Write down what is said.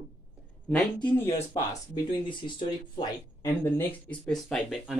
19 years passed between this historic flight and the next space flight by